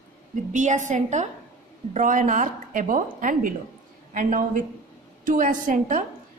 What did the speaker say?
With B as center, draw an arc above and below. And now with 2 as center,